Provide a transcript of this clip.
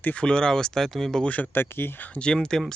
ती फुलोरा अवस्था आहे. तुम्ही बघू शकता की जेमतेम.